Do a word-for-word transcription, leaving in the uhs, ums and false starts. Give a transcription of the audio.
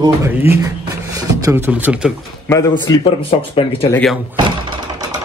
ओ भाई चलो चलो चलो चलो, मैं देखो स्लीपर पे सॉक्स पहन के चले गया हूँ।